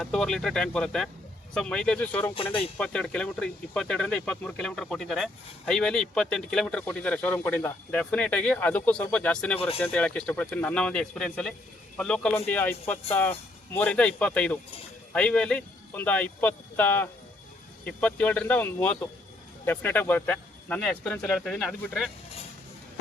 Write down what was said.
10.5 litre tank ಬರುತ್ತೆ. So mileage showroom ಕಡೆಯಿಂದ 22 kilometre, 22ರಿಂದ 23 kilometre ಕೊಟ್ಟಿದ್ದಾರೆ. ಹೈವೇಲಿ 28 ಕಿಲೋಮೀಟರ್ ಕೊಟ್ಟಿದ್ದಾರೆ ಶೋರೂಮ್ ಕಡೆಯಿಂದ. ಡೆಫಿನೆಟಾಗಿ ಅದಕ್ಕೂ ಸ್ವಲ್ಪ ಜಾಸ್ತಿನೇ ಬರುತ್ತೆ ಅಂತ ಹೇಳಕ್ಕೆ ಇಷ್ಟಪಡ್ತೀನಿ ನನ್ನ ಒಂದು ಎಕ್ಸ್ಪೀರಿಯನ್ಸಲ್ಲಿ. ಲೋಕಲ್ ಒಂದು 23ರಿಂದ 25, ಹೈವೇಲಿ ಒಂದು 27ರಿಂದ ಒಂದು 30 ಡೆಫಿನೆಟಾಗಿ ಬರುತ್ತೆ. ನನ್ನ ಎಕ್ಸ್ಪೀರಿಯನ್ಸಲ್ಲಿ ಹೇಳ್ತಾ ಇದ್ದೀನಿ. ಅದು ಬಿಟ್ಟರೆ.